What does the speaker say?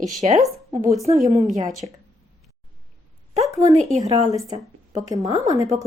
І ще раз буцнув йому м'ячик. Так вони і гралися, поки мама не покликала.